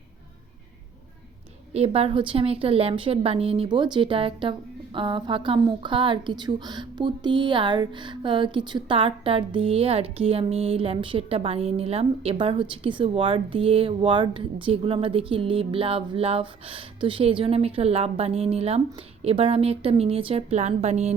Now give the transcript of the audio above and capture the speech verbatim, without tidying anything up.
এবার হচ্ছে আমি একটা ল্যাম্পশেড বানিয়ে নিব, যেটা একটা ফাঁকা মুখা আর কিছু পুঁতি আর কিছু তার টার দিয়ে আর কি আমি এই ল্যাম্পশেডটা বানিয়ে নিলাম। এবার হচ্ছে কিছু ওয়ার্ড দিয়ে, ওয়ার্ড যেগুলো আমরা দেখি লিভ লাভ লাভ, তো সেই জন্য আমি একটা লাভ বানিয়ে নিলাম। এবার আমি একটা মিনিয়েচার প্লান্ট বানিয়ে।